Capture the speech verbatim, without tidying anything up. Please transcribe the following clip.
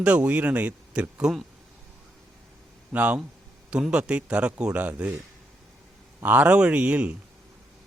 உயிரினத்திற்கும் நாம் துன்பத்தை தரக்கூடாது. அறவழியில்.